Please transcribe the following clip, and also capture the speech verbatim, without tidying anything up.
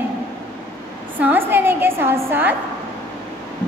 सांस लेने के साथ साथ।